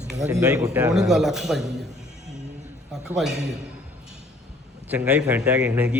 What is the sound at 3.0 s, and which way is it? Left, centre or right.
Speech, centre.